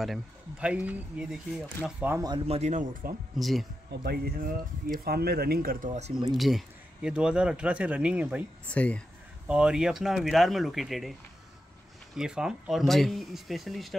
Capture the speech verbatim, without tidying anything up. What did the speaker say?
बारे में। भाई ये देखिए अपना फार्म अल Madina goat farm. जी। और भाई जैसे ये फार्म में रनिंग करता हूँ आसिम भाई। जी। ये दो हज़ार अठारह से रनिंग है भाई। सही है। और ये अपना विरार में लोकेटेड है ये फार्म। और भाई स्पेशलिस्ट।